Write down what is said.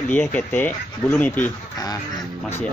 Lieh ketek, bulu mipih. Masih.